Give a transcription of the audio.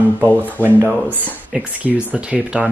Both windows. Excuse the taped on